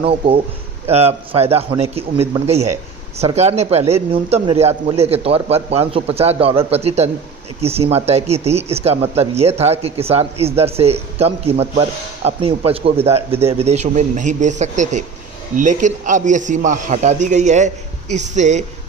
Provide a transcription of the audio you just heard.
को फ़ायदा होने की उम्मीद बन गई है। सरकार ने पहले न्यूनतम निर्यात मूल्य के तौर पर $550 प्रति टन की सीमा तय की थी। इसका मतलब यह था कि किसान इस दर से कम कीमत पर अपनी उपज को विदेशों में नहीं बेच सकते थे, लेकिन अब यह सीमा हटा दी गई है। इससे